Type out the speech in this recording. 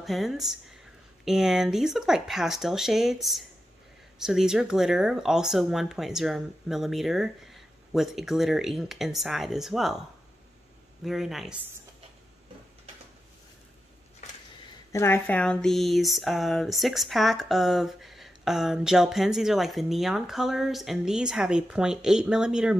Pens, and these look like pastel shades. So these are glitter, also 1.0 millimeter with glitter ink inside as well. Very nice. Then I found these 6-pack of gel pens. These are like the neon colors, and these have a 0.8 millimeter.